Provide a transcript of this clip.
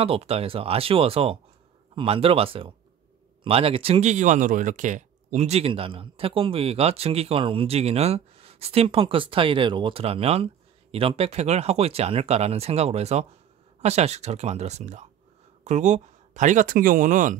하나도 없다 해서 아쉬워서 한번 만들어 봤어요. 만약에 증기기관으로 이렇게 움직인다면, 태권브이가 증기기관을 움직이는 스팀펑크 스타일의 로봇이라면 이런 백팩을 하고 있지 않을까라는 생각으로 해서 하나씩 하나씩 저렇게 만들었습니다. 그리고 다리 같은 경우는